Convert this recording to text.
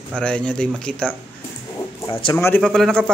Para nyo din makita. At sa mga di pa pala.